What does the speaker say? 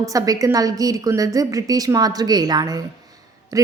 സഭയ്ക്ക് നൽകിയിരിക്കുന്നത് ബ്രിട്ടീഷ് മാതൃകയിലാണ്.